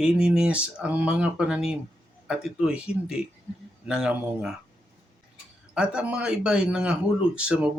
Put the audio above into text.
Kininis ang mga pananim at ito'y hindi nangamunga. At ang mga iba'y nangahulog sa.